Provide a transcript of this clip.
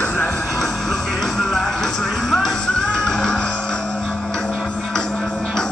Looking like a dream.